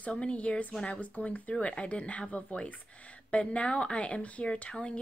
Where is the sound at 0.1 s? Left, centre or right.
Left.